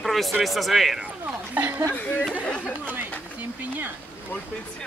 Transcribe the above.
Professoressa Severa. No, sicuramente, si è impegnato. Col pensiero.